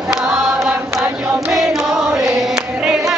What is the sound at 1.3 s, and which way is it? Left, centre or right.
Chant, centre.